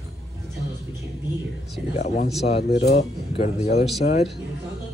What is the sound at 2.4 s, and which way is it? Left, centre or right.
Speech, left.